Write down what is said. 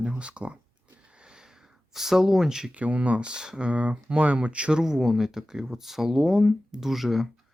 Скла. В салончикі у нас маємо червоний такий от салон, дуже.